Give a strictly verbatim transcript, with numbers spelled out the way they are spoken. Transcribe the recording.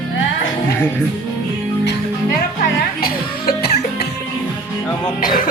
Meron ka na? Ah,